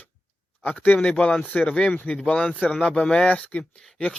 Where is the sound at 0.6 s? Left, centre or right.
Left.